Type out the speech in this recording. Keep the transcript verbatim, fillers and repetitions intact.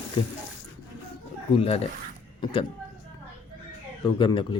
ကဲကူလာတဲ့ကတ်တော့ကမြကလေး။